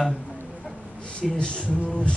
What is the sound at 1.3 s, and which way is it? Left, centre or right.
Speech, left.